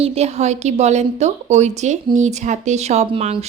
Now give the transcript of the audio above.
ঈদে হয় কি বলেন তো, ওই যে নিজ হাতে সব মাংস।